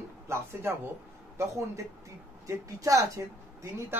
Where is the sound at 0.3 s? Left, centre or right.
Right.